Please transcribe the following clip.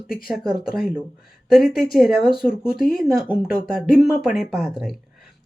प्रतीक्षा करत राहिलो तरी ते चेहऱ्यावर सुरकुतही न उमटवता ढिम्मपणे पाहत राहील.